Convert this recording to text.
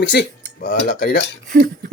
Mixi. Bahala ka dida.